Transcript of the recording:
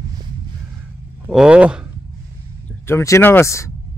좀 지나갔어.